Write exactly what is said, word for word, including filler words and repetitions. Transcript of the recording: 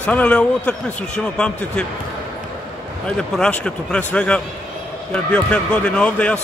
Sanele, ovu utakmicu ćemo pamtiti, ajde po Rašketu pre svega, jer je bio pet godina ovde, ja